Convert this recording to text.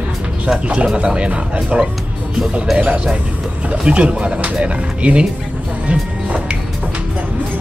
Saya jujur mengatakan enak. Tapi kalau soto tidak enak, saya juga jujur mengatakan tidak enak. Ini.